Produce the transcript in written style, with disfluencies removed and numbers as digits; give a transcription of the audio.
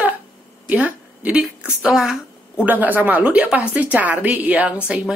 Ya, jadi setelah udah nggak sama lu, dia pasti cari yang seiman.